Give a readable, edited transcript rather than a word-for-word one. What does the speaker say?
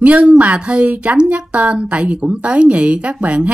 Nhưng mà Thi tránh nhắc tên tại vì cũng tế nhị các bạn.